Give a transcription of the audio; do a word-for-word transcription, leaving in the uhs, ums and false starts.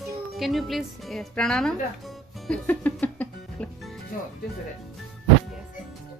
Can you please? Yes, Pranana. No, just like that. Yes.